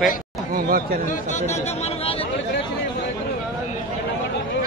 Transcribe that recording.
Okay.